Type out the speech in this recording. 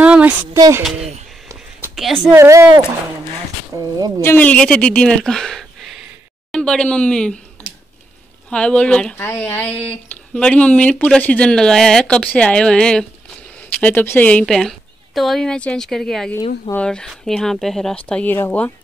नमस्ते, कैसे हो? जो मिल गए थे दीदी मेरे को। बड़े मम्मी हाय बोलो। हाय हाय। बड़ी मम्मी ने पूरा सीजन लगाया है, कब से आए हुए हैं, मैं तब से यहीं पे हैं। तो अभी मैं चेंज करके आ गई हूँ और यहाँ पे है रास्ता गिरा हुआ।